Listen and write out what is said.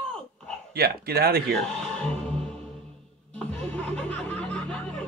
Yeah, get out of here.